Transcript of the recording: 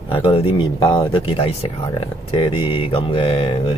啊，嗰度啲麵包都幾抵食下嘅，即係啲咁嘅嗰。